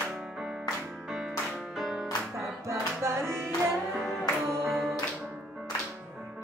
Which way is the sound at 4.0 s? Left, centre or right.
Centre.